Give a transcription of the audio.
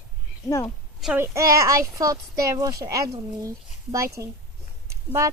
No, sorry, I thought there was an ant on me biting. But